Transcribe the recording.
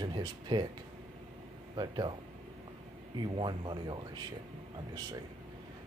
His pick. But you won money on this shit. I'm just saying.